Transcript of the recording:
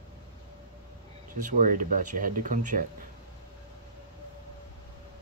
Just worried about you. Had to come check.